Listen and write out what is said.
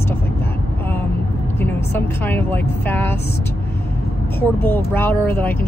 Stuff like that. You know, some kind of like fast portable router that I can